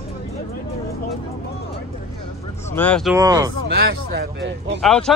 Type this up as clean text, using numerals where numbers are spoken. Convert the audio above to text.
Smash the wall. Smash that bitch. I was trying.